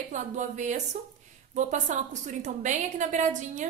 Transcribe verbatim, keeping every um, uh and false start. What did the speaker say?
Pro lado do avesso. Vou passar uma costura, então, bem aqui na beiradinha.